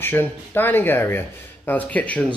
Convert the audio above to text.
Dining area. Now this kitchen's